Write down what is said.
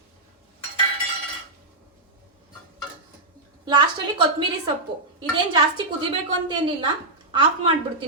ಲಾಸ್ಟಲ್ಲಿ ಕೊತ್ತಂಬರಿ ಸೊಪ್ಪು. ಇದೇನು ಜಾಸ್ತಿ ಕುದಿಬೇಕು ಅಂತೇನಿಲ್ಲ, ಆಫ್ ಮಾಡಿಬಿಡ್ತೀನಿ.